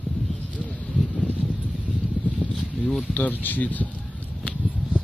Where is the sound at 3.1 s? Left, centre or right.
Left.